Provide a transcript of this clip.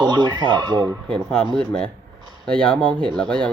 คุณดูขอบวงเห็นความมืดไหม ระยะมองเห็นเราก็ยัง